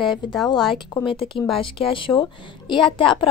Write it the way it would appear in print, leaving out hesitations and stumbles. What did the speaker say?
Dá o like, comenta aqui embaixo o que achou e até a próxima.